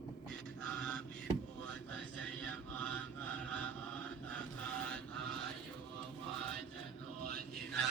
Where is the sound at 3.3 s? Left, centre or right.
Centre.